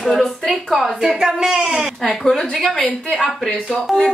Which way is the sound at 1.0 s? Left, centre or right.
Centre.